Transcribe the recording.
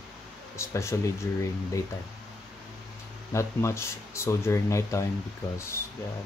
especially during daytime. Not much so during nighttime because